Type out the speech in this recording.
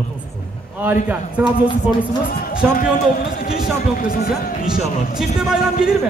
Harika. Trabzonsporlusunuz. Şampiyon da oldunuz. İkinci şampiyon oluyorsunuz ya. İnşallah. Çifte bayram gelir mi?